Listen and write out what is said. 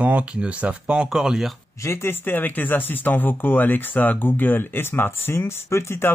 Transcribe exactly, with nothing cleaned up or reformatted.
Qui ne savent pas encore lire. J'ai testé avec les assistants vocaux Alexa, Google et SmartThings. Petit